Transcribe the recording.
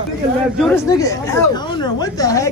Yo, this nigga out. Counter, what the heck?